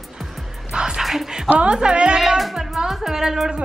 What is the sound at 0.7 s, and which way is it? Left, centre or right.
Music, right.